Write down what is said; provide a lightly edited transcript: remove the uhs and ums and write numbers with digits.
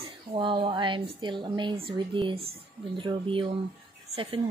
Wow, I'm still amazed with this Dendrobium 7.